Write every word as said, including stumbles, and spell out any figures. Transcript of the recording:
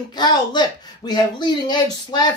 Cowl lip. We have leading edge slats.